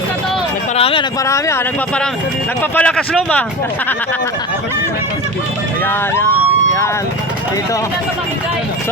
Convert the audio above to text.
Nagparami, nagparami, ah, nagpaparami. Nagpapalakas loob ah. Ayan, yan, yan. Dito.